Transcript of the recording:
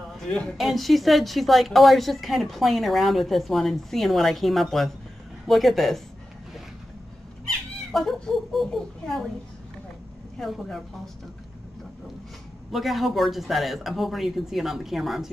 And she said, she's like, oh, I was just kind of playing around with this one and seeing what I came up with. Look at this. Oh, oh, oh, oh, Callie. Calico got her paw stuck. Look at how gorgeous that is. I'm hoping you can see it on the camera. I'm too